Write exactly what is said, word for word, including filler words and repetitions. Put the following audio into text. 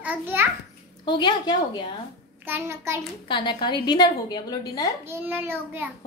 हो गया। हो गया, क्या हो गया? खाना खा ली। खाना खा ली, डिनर हो गया। बोलो डिनर। डिनर हो गया।